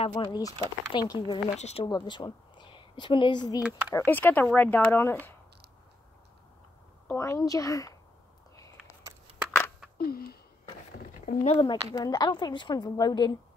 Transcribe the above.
Have one of these, but thank you very much. I still love this one. This one is the, it's got the red dot on it. Blind ya. Another microgun. I don't think this one's loaded.